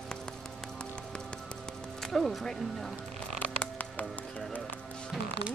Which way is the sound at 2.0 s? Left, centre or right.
Centre.